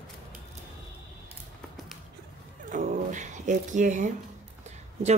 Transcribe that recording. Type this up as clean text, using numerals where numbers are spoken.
और एक ये है जो।